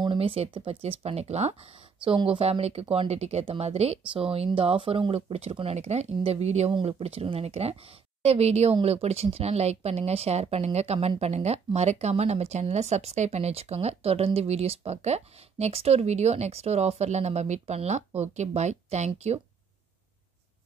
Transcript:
மூணுமே சேர்த்து பர்ச்சேஸ் பண்ணிக்கலாம். ஸோ உங்கள் ஃபேமிலிக்கு குவான்டிட்டிக்கு ஏற்ற மாதிரி. ஸோ இந்த ஆஃபரும் உங்களுக்கு பிடிச்சிருக்கும்னு நினைக்கிறேன். இந்த வீடியோவும் உங்களுக்கு பிடிச்சிருக்கும்னு நினைக்கிறேன். இந்த வீடியோ உங்களுக்கு பிடிச்சிருந்துச்சுன்னா லைக் பண்ணுங்கள், ஷேர் பண்ணுங்கள், கமெண்ட் பண்ணுங்கள். மறக்காமல் நம்ம சேனலை சப்ஸ்கிரைப் பண்ணி வச்சுக்கோங்க. தொடர்ந்து வீடியோஸ் பார்க்க. நெக்ஸ்ட் ஒரு வீடியோ, நெக்ஸ்ட் ஒரு ஆஃபரில் நம்ம மீட் பண்ணலாம். Okay, bye, thank you.